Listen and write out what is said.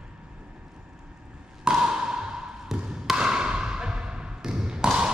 (no speech)